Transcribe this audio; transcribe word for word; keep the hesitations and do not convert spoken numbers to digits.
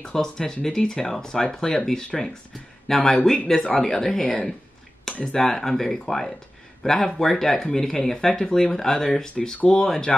Close attention to detail, so I play up these strengths. Now, my weakness, on the other hand, is that I'm very quiet. But I have worked at communicating effectively with others through school and job.